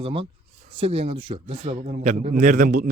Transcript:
Zaman seviyene düşüyor. Mesela bak benim Ya nereden bu.